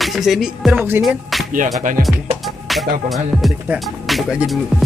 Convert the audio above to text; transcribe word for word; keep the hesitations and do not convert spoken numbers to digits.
Si Sandy ntar mau kesini kan? Iya katanya sih. Kita telepon aja. Jadi kita duduk aja dulu.